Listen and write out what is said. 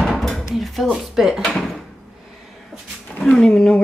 I need a Phillips bit. I don't even know where.